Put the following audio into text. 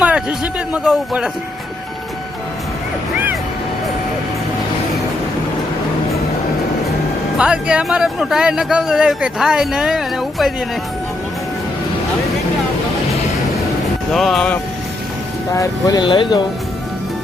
મારે જેસીબી જ મગાવવું પડે. મારે કે MRF નું ટાયર નખાવતો જાય, કઈ થાય નહીં અને ઉપાધિ નહીં. જો હવે ટાયર ખોલીને લઈ જાઉં.